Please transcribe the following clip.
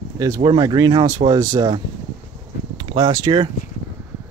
Is where my greenhouse was last year.